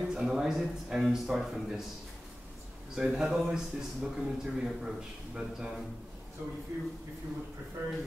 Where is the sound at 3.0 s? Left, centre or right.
Centre.